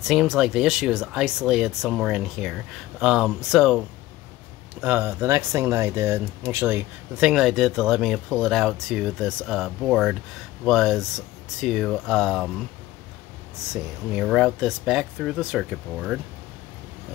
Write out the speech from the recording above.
Seems like the issue is isolated somewhere in here. The next thing that I did, actually, the thing that I did to let me pull it out to this board was to, let's see, let me route this back through the circuit board.